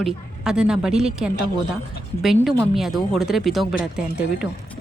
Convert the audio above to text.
ನೋಡಿ, ಅದನ್ನು ಬಡಿಲಿಕ್ಕೆ ಅಂತ ಹೋದ. ಬೆಂಡು ಮಮ್ಮಿ, ಅದು ಹೊಡೆದ್ರೆ ಬಿದ್ದೋಗ್ಬಿಡತ್ತೆ ಅಂತೇಳ್ಬಿಟ್ಟು.